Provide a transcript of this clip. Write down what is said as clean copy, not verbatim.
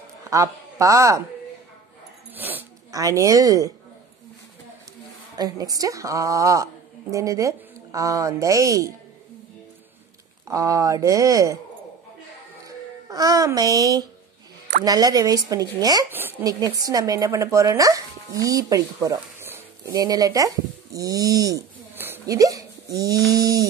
அப்பா, அணில். நெக்ஸ்ட் ஆ. இது என்னது? ஆந்தை, ஆடு, ஆமை. நல்லா ரிவைஸ் பண்ணிக்கோங்க. இன்னைக்கு நெக்ஸ்ட் நம்ம என்ன பண்ண போறோம்னா ஈ படிக்க போறோம். இது என்ன லெட்டர்? ஈ. இது ஈ.